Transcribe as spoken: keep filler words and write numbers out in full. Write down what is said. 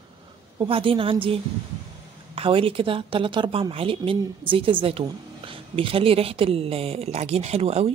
وبعدين عندي حوالي كده تلات أربع معالق من زيت الزيتون، بيخلي ريحة العجين حلوة قوي.